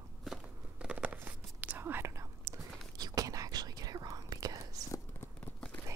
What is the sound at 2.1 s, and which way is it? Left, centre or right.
Whispering, right.